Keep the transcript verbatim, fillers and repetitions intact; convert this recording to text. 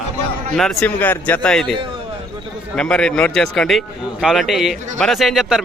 నరసింహ గారి జత ఇది. నెంబర్ నోట్ చేసుకోండి కావాలంటే. ఈ- భరోసా ఏం చెప్తారు?